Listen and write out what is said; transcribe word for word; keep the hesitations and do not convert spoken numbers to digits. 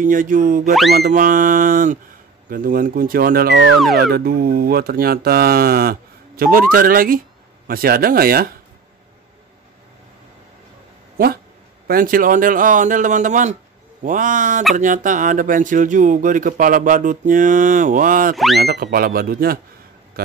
Juga teman-teman. Gantungan kunci ondel-ondel ada dua ternyata. Coba dicari lagi, masih ada nggak ya? Wah, pensil ondel-ondel teman-teman. Wah, ternyata ada pensil juga di kepala badutnya. Wah, ternyata kepala badutnya.